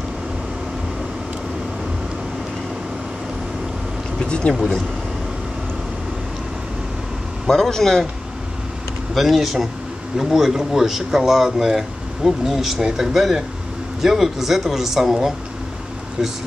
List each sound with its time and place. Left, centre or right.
4.2 s speech: centre
4.6 s speech: centre
7.4 s a man's voice: centre
9.1 s speech: centre